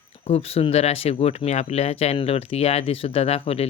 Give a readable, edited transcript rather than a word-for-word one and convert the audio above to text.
खूप सुंदर असे गोट मी आपल्या चॅनलवरती याआधीसुद्धा दाखवलेले.